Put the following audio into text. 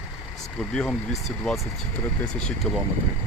З пробігом 223 тисячі кілометрів.